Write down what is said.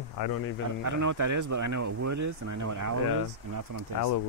I don't even... I don't know what that is, but I know what wood is, and I know what aloe is, and that's what I'm tasting. Aloe.